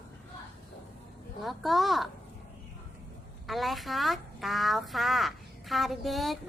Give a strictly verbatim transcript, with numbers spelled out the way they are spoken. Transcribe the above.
แล้วก็ อะไรคะ กาวค่ะ ค่ะเด็กๆ